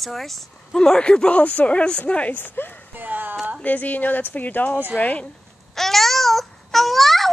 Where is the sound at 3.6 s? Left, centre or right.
Left.